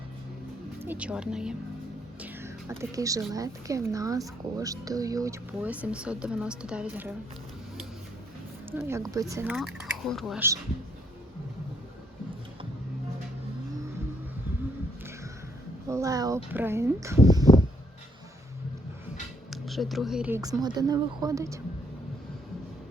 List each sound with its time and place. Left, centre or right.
0.8 s speech: centre
8.7 s speech: centre
15.9 s speech: centre
19.5 s speech: centre